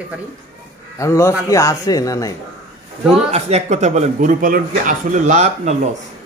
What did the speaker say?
পারি। কারণ লস কি আছে না নাই? গরু আসলে এক কথা বলেন, গরু পালন কি আসলে লাভ না লস?